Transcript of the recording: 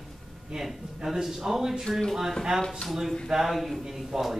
N. Now this is only true on absolute value inequality.